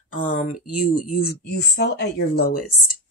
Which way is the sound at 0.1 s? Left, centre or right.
Left.